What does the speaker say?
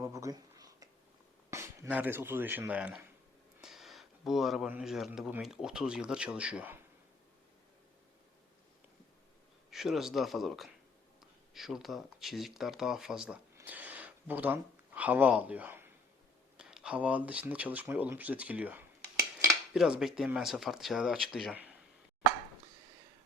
Bugün neredeyse 30 yaşında yani. Bu arabanın üzerinde bu mil 30 yıldır çalışıyor. Şurası daha fazla bakın. Şurada çizikler daha fazla. Buradan hava alıyor. Hava aldığı için de çalışmayı olumsuz etkiliyor. Biraz bekleyin, ben size farklı şeyler de açıklayacağım.